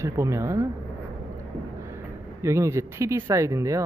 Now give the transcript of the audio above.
보면 여기는 이제 TV 사이드인데요.